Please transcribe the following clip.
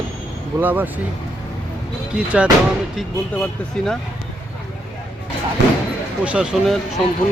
ভোলাবাসী কি চায় তাও আমি ঠিক বলতে পারতেছি না। প্রশাসনের সম্পূর্ণ।